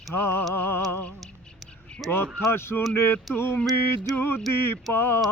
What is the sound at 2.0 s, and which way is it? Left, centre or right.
Speech, centre.